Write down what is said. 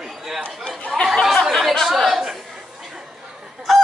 Yeah. Just want to make sure.